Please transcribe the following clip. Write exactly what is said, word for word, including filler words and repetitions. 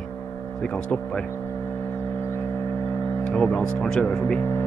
Så ikke han stopper. Jeg håper han, han kjører vel forbi.